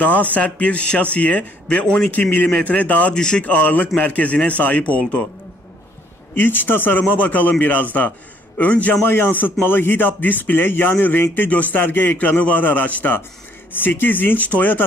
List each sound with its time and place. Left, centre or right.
0.0 s speech: left
3.2 s speech: centre
3.4 s a man's voice: left
6.3 s a man's voice: left
9.0 s a man's voice: left